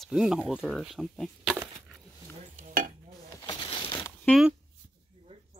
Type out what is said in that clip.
Spoon holder or something. Hmm?